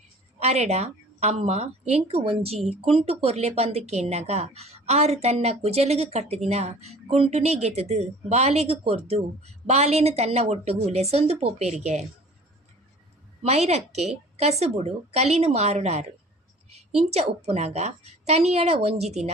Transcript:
ಅರೆಡ ಅಮ್ಮ ಎಂಕ್ ಒಂಜಿ ಕುಂಟು ಕೊರ್ಲೆ ಪಂದ್ ಕೇನ್ನಗ ಆರ್ ತನ್ನ ಕುಜಲ್ಗ್ ಕಟ್ಟ್ದಿನ ಕುಂಟುನೇ ಗೆತ್ತ್ದ್ ಬಾಲೆಗ್ ಕೊರ್ದು ಬಾಲೆನ್ ತನ್ನ ಒಟ್ಟುಗು ಲೆಸೊಂದು ಪೋಪೆರ್ಗೆ. ಮೈರಕ್ಕೆ ಕಸುಬುಡು ಕಲಿನ್ ಮಾರುನಾರ್. ಇಂಚ ಉಪ್ಪುನಗ ತನಿಯಡ ಒಂಜಿ ದಿನ.